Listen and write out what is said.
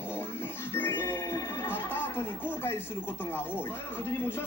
買った後に後悔することが多い。